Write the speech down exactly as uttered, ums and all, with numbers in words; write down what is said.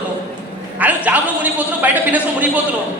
అరే జాబ్లో మునిగిపోతున్నావు, బయట బిజినెస్లో మునిగిపోతున్నావు.